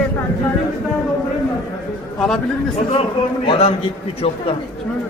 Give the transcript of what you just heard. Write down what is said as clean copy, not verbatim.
Alabilir misiniz? Adam gitti çoktan.